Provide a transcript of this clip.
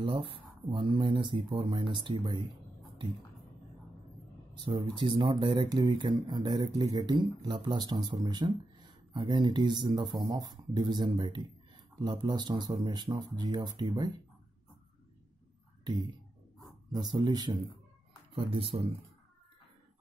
Of 1 minus e power minus t by t. So which is not directly, we can directly getting Laplace transformation. Again it is in the form of division by t. Laplace transformation of g of t by t. The solution for this one.